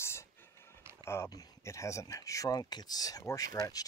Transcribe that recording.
It hasn't shrunk, or stretched.